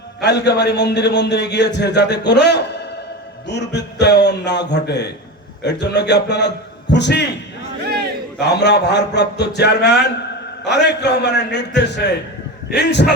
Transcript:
কালকাবাড়ি মন্দিরে মন্দিরে গিয়েছে যাতে কোনো দুর্বৃত্তায়ন না ঘটে। এর জন্য কি আপনারা খুশি? আমরা ভারপ্রাপ্ত চেয়ারম্যান তারেক রহমানের নির্দেশে ইনশাআল্লাহ।